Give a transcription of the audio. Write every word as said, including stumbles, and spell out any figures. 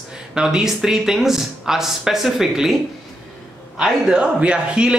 Now these three things are specifically either we are healing.